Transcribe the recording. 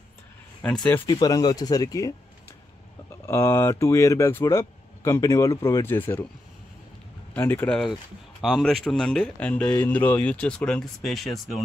And safety పరంగా వచ్చేసరికి 2 air bags కూడా కంపెనీ వాళ్ళు ప్రొవైడ్ చేశారు. అండ్ ఇక్కడ ఆర్మ్రెస్ట్ ఉందండి. అండ్ ఇందులో యూజ్ చేసుకోవడానికి స్పేషియస్గా.